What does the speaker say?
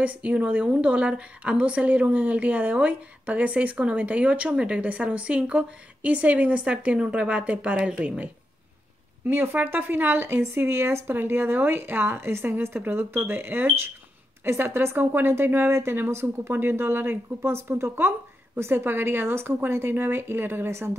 Y uno de $1. Ambos salieron en el día de hoy. Pagué $6.98, me regresaron 5 y Saving Star tiene un rebate para el rímel. Mi oferta final en CVS para el día de hoy está en este producto de Edge. Está a $3.49. Tenemos un cupón de $1 en coupons.com. Usted pagaría $2.49 y le regresan.